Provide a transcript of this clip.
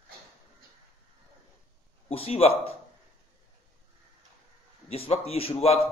उसी वक्त जिस वक्त ये शुरुआत।